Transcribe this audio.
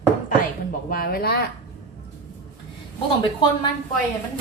ใต้เพิ่นบอกว่าเวลา บ่ต้องไปคนมันปล่อยให้มัน